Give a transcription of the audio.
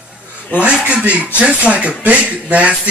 Life can be just like a big nasty.